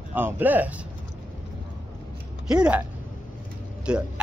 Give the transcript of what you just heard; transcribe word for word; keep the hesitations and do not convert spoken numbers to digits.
Um, blessed. Hear that? The